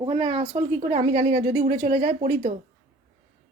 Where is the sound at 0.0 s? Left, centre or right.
Centre.